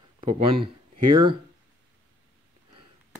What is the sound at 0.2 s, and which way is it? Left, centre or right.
Speech, centre.